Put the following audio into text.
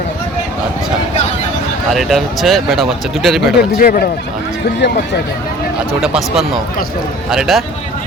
আচ্ছা, আর এটা হচ্ছে বেটা বাচ্চা, দুটারই বেটা বাচ্চা। দুটোই বেটা বাচ্চা। আচ্ছা। ফ্রিজিয়ান বাচ্চা এটা। আচ্ছা, ওটা 55। 55। আর এটা?